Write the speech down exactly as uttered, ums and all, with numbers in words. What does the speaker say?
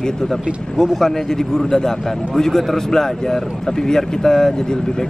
Gitu, tapi gue bukannya jadi guru dadakan, gue juga terus belajar, tapi biar kita jadi lebih baik.